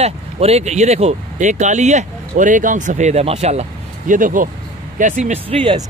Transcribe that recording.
और एक ये देखो, एक काली है और एक आंख सफ़ेद है माशाल्लाह। ये देखो कैसी मिस्ट्री है।